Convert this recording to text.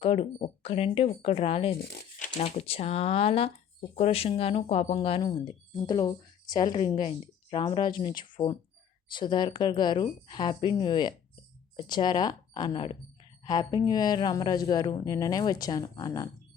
ఒక్కడంటే ఒక్కడు రాలేదు. నాకు చాలా ఉక్రోషంగాను కోపంగానూ ఉంది. ఇంతలో సెల్ రింగ్ అయింది. రామరాజు నుంచి ఫోన్. సుధాకర్ గారు, happy new year, వచ్చారా అన్నాడు. Happy new year Ramaraju గారు, నిన్ననే వచ్చాను అన్నాను.